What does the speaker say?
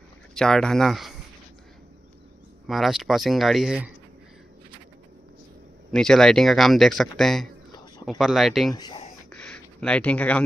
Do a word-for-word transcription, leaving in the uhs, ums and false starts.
चारढाना Maharashtra passing गाड़ी है। नीचे लाइटिंग का काम देख सकते हैं, ऊपर लाइटिंग लाइटिंग का काम।